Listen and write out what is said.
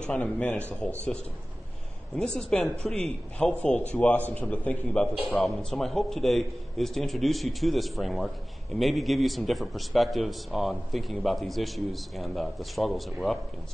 Trying to manage the whole system. And this has been pretty helpful to us in terms of thinking about this problem. And so my hope today is to introduce you to this framework and maybe give you some different perspectives on thinking about these issues and the struggles that we're up against.